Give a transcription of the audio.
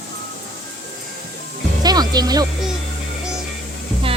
ใช่ของจริงไหมลูก